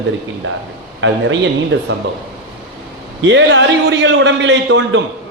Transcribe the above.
இருக்கின்றார்கள். அது நிறைய நீண்ட சம்பவம். 7 அறிகுறிகள் உடம்பிலே தோன்றும்.